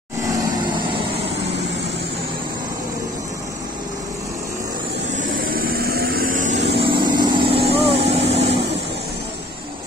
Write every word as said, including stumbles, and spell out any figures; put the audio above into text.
(no speech)